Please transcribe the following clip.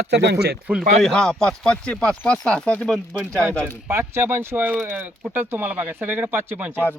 म्हणजे बंच आहेत. फुलकळी हा, पाच पाचचे, पाच पाच सहा सहाचे बंच आहेत अजून. पाचच्या बंच शिवाय कुठंच तुम्हाला बघाय, सगळीकडे पाचचे बंच आहेत. पाच.